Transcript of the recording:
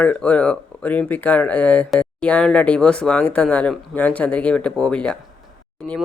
ഒരുമിപ്പിക്കാൻ ചെയ്യാനുള്ള ഡിവോഴ്സ് വാങ്ങിത്തന്നാലും ഞാൻ ചന്ദ്രികയെ വിട്ട് പോവില്ല. ഇനി.